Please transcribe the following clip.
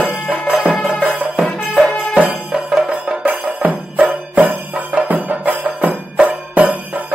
(no speech)